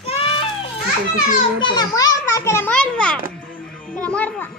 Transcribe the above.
¡Que la muerda! ¡Que la muerda! ¡Que la muerda!